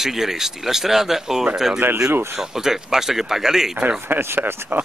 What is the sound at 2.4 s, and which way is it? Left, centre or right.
Speech, centre.